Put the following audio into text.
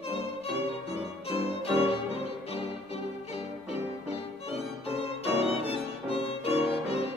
(no speech)